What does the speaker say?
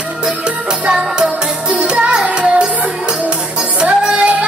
Tanto.